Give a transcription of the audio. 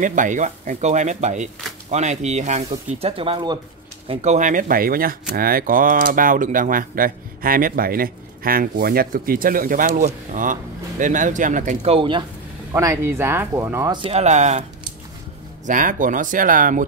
2m7 các bạn, cần câu 2m7. Con này thì hàng cực kỳ chất cho bác luôn. Cần câu 2m7 bác nhá. Đấy, có bao đựng đàng hoàng. Đây, 2m7 này, hàng của Nhật cực kỳ chất lượng cho bác luôn. Đó. Lên mã giúp cho em là cần câu nhá. Con này thì giá của nó sẽ là.